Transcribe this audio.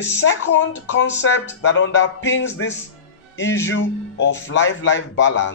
The second concept that underpins this issue of life-life balance.